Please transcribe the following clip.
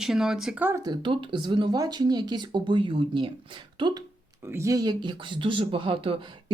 На ці карти, тут звинувачення якісь обоюдні. Тут є якось дуже багато.